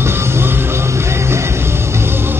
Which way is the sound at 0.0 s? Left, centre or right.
Right.